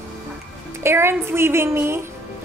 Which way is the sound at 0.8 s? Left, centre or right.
Right.